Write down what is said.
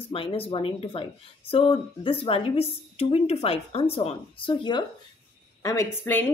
Minus 1 into 5. So this value is 2 into 5 and so on. So here I am explaining.